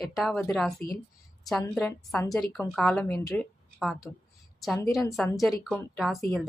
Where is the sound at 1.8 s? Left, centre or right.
Centre.